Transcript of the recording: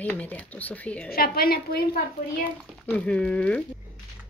Imediat o să fie. Și apoi ne pui în farfurie? Mhm.